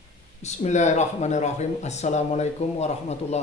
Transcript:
Bismillahirrahmanirrahim. Assalamualaikum warahmatullahi.